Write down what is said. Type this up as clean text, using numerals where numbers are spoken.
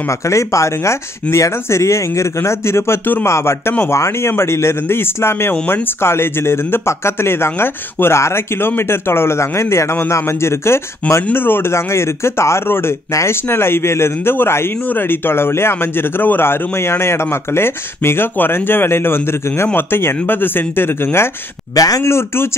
மக்களை பாருங்க, இந்த இடம் சரியா எங்க இருக்குன்னா திருப்பத்தூர் மாவட்டம் வாணியம்பாடியிலிருந்து இஸ்லாமிய உமன்ஸ் காலேஜிலிருந்து பக்கத்திலே தாங்க ஒரு அரை கிலோமீட்டர் தொலைவில் தாங்க இந்த இடம் வந்து அமைஞ்சிருக்கு. மண் ரோடு தாங்க இருக்கு. தார் ரோடு நேஷனல் ஹைவேல இருந்து ஒரு 500 அடி தொலைவிலே அமைஞ்சிருக்கிற ஒரு அருமையான இடம் மக்களே. மிக குறைஞ்ச விலையில வந்திருக்குங்க. மொத்தம் 80 சென்ட் இருக்குங்க. பெங்களூர் டு